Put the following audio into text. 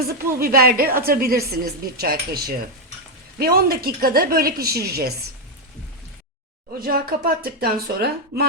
Pul biber de atabilirsiniz bir çay kaşığı. Ve 10 dakikada böyle pişireceğiz. Ocağı kapattıktan sonra.